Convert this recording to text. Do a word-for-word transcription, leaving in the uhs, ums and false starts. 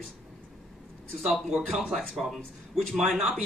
To solve more complex problems, which might not be.